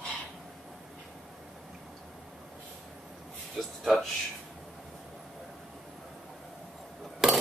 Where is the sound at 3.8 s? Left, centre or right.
Centre.